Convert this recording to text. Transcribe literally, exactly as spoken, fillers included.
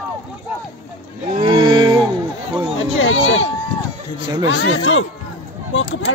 Selo.